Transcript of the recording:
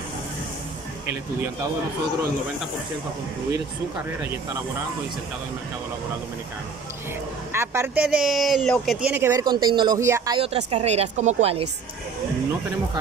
El estudiantado de nosotros, el 90% a concluir su carrera y está laborando, insertado en el mercado laboral dominicano. Aparte de lo que tiene que ver con tecnología, hay otras carreras, ¿como cuáles? No tenemos